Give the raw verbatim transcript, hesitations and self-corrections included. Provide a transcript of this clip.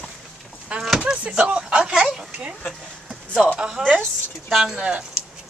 Aha, das ist So, okay. Okay. So, Aha. Das, dann äh,